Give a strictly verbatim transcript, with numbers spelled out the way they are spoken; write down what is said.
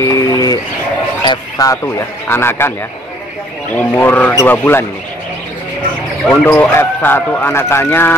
F satu ya, anakan ya, umur dua bulan ini. Untuk F satu anakannya.